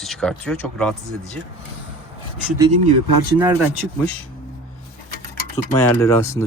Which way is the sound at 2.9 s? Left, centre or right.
Right.